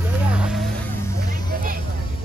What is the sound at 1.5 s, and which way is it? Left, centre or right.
Vehicle, right.